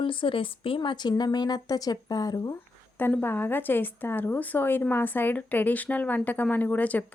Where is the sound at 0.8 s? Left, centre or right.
Left.